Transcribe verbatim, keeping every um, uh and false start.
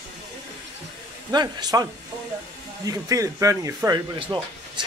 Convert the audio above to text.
No, it's fine. You can feel it burning your throat, but it's not.